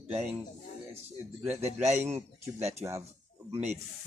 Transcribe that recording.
The drying cube that you have made.